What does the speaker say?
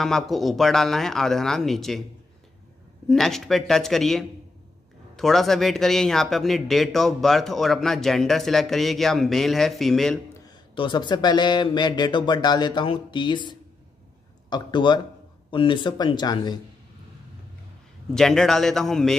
नाम आपको ऊपर डालना है, आधा नाम नीचे। नेक्स्ट पे टच करिए, थोड़ा सा वेट करिए। यहाँ पे अपनी date of birth और अपना जेंडर सिलेक्ट करिए कि आप मेल है फीमेल। तो सबसे पहले मैं date of birth डाल देता हूँ 30 अक्टूबर 1995। जेंडर डाल देता हूँ मेल।